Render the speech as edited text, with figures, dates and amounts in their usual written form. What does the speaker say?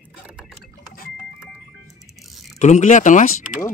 Belum kelihatan, Mas? Belum.